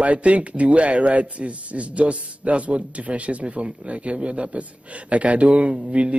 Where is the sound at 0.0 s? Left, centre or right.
Right.